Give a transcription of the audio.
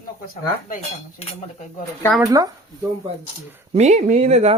नको सांगू, नाही सांगू, मला काही गरज. काय म्हटलं? मी नाही जात.